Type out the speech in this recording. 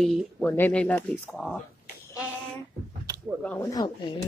Well, Nene Lovely Squad. We're going out now.